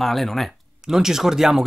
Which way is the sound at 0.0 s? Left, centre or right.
Centre.